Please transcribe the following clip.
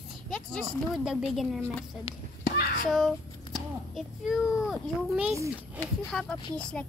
Let's just do the beginner method. So if you have a piece like